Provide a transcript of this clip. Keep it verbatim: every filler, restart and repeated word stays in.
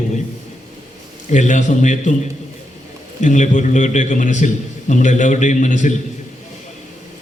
പോകും. എല്ലാ സമയത്തും ഞങ്ങളെപ്പോലുള്ളവരുടെയൊക്കെ മനസ്സിൽ, നമ്മളെല്ലാവരുടെയും മനസ്സിൽ.